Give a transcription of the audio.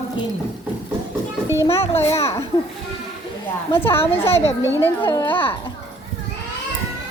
กิน ดีมากเลยอ่ะ เมื่อเช้าไม่ใช่แบบนี้นั่นเธออะ